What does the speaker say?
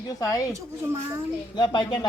อยู่ไส สุขสมาน แล้วไปจังได